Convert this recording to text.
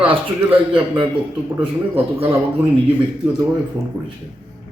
আশ্চর্য লাগছে আপনার বক্তব্যটা শুনে। গতকাল আমাকে উনি নিজে ব্যক্তিগতভাবে ফোন করেছিলেন।